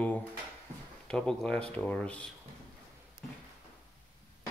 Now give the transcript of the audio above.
Double glass doors.